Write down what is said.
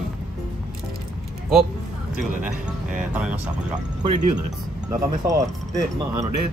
おということでね、頼みました。こちら。これ龍のやつ。中目サワーっつって、まあ、冷